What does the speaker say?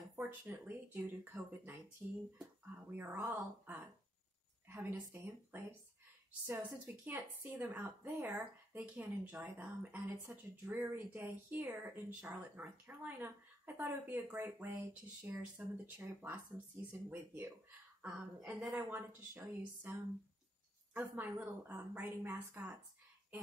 Unfortunately, due to COVID-19, we are all having to stay in place. So since we can't see them out there, they can't enjoy them. And it's such a dreary day here in Charlotte, North Carolina, I thought it would be a great way to share some of the cherry blossom season with you. And then I wanted to show you some of my little writing mascots.